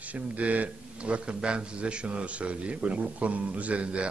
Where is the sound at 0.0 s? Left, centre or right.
Right.